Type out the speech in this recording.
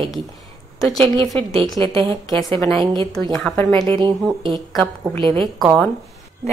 तो चलिए फिर देख लेते हैं कैसे बनाएंगे। तो यहाँ पर मैं ले रही हूँ 1 कप उबले हुए कॉर्न।